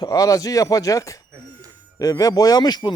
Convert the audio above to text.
Aracı yapacak ve boyamış bunu.